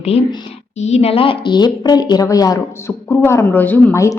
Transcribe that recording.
ఈ నెల ఏప్రిల్ 26 శుక్రవారం రోజు.